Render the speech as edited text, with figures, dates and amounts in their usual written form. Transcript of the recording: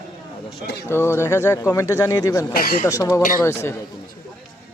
তো দেখা যাক, কমেন্টে জানিয়ে দিবেন কার জেতার সম্ভাবনা রয়েছে।